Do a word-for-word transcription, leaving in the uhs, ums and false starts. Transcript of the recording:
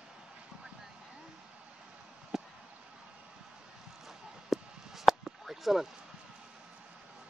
Excellent.